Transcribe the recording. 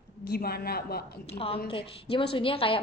gimana gitu. Oke, jadi maksudnya kayak